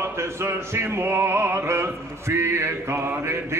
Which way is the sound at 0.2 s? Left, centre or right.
Right.